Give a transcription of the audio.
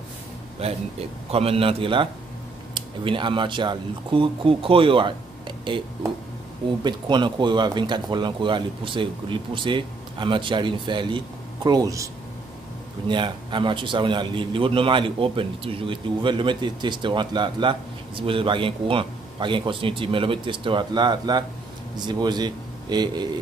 Kòman nan antre la, vini armature a, kou coil a, ou met kouran nan coil a, 24 volt nan coil a, li pouse armature a, vin fè li close. Kounya, armature sa kounya, li normally open, li toujou rete ouvè. Lè mete tester ant la, li sipoze pa gen kouran, pa gen continuity, men lè mete tester ant la, li sipoze.